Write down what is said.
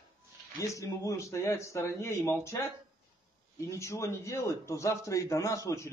Если мы будем стоять в стороне и молчать, и ничего не делать, то завтра и до нас очередь.